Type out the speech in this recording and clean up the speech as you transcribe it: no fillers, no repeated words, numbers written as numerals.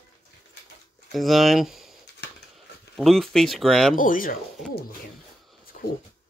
Design. Blue face grab. Oh, these are old looking. That's cool.